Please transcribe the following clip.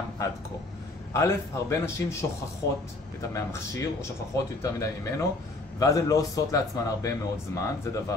עד כה. א', הרבה נשים שוכחות מהמכשיר, או שוכחות יותר מדי ממנו, ואז הן לא עושות לעצמן הרבה מאוד זמן, זה דבר.